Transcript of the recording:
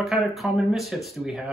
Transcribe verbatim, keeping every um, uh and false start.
What kind of common mishits do we have?